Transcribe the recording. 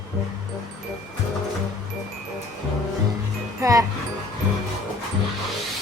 Ha.